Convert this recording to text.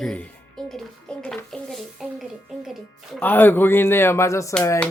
Angry, angry, angry, angry, angry. 아, 거기 있네요. 맞았어요.